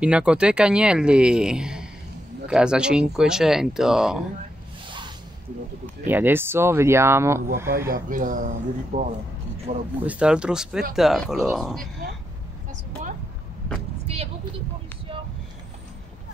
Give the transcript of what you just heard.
Pinacoteca Agnelli, Casa 500. E adesso vediamo quest'altro spettacolo. Ça se voit? Parce qu'il y a beaucoup de pollution.